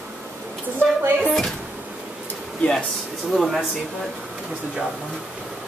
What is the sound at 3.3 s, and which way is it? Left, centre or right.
Speech, centre.